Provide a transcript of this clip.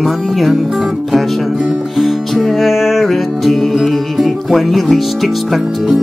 Money and compassion, charity, when you least expect it.